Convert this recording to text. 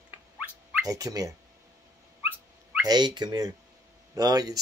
Hey, come here. Hey, come here. No, you.